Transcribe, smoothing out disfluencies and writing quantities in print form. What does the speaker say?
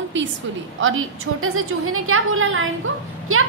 Peacefully. और छोटे से चूहे ने क्या बोला लायन को कि आप